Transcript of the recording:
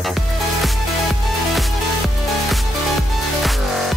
(no speech)